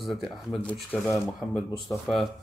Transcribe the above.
Hazrat Ahmad Mujtaba Muhammad Mustafa.